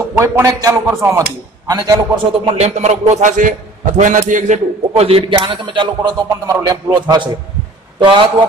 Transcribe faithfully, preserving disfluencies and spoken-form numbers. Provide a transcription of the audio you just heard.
કોઈ પણ એક ચાલુ કરશો આમાંથી, આને ચાલુ કરશો તો પણ લેમ્પ તમારો ગ્લો થશે, અથવા એનાથી એક્ઝેક્ટ ઓપોઝિટ કે આને તમે ચાલુ કરો તો પણ તમારો લેમ્પ ગ્લો થશે. તો આ હતું.